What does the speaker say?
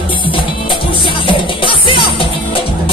Puxa, assim ó.